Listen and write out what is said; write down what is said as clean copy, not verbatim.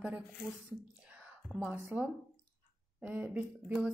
Перекус, масло.